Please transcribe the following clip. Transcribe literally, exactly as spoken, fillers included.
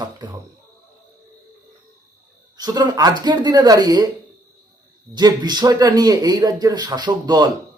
সারতে হবে। সুতরাং আজকের দিনে দাঁড়িয়ে যে বিষয়টা নিয়ে এই রাজ্যের শাসক দল।